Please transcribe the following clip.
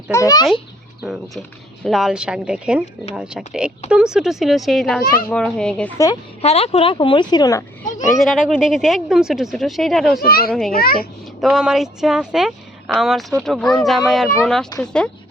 দেখাই যে লাল শাক দেখেন, লাল শাকটা একদম ছোট ছিল, সেই লাল শাক বড় হয়ে গেছে। হ্যাঁ রাখো রাখো, মরিচ ছিল না। আর এই যে ডাঁটাগুলো দেখেছি একদম ছোট ছোট, সেই ডাঁটাও বড় হয়ে গেছে। তো আমার ইচ্ছা আছে, আমার ছোট বোন জামাই আর বোন আসতেছে।